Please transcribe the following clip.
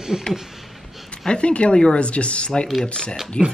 I think Eliora's just slightly upset. Do you